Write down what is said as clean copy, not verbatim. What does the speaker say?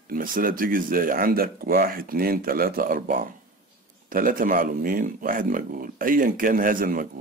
المسألة بتيجي إزاي؟ عندك 1 2 3 4، 3 معلومين، واحد مجهول، أيا كان هذا المجهول.